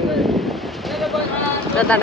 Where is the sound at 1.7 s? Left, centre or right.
Centre.